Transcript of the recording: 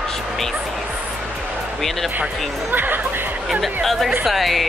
Macy's. We ended up parking in the other side.